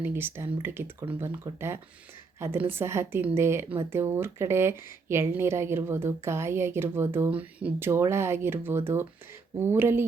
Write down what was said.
ನನಗಿಷ್ಟ ಅಂದ್ಬಿಟ್ಟು ಕಿತ್ಕೊಂಡು ಬಂದು ಕೊಟ್ಟ. ಅದನ್ನು ಸಹ ತಿಂದೆ. ಮತ್ತು ಊರ ಕಡೆ ಎಳನೀರಾಗಿರ್ಬೋದು, ಕಾಯಿ ಆಗಿರ್ಬೋದು, ಜೋಳ ಆಗಿರ್ಬೋದು, ಊರಲ್ಲಿ.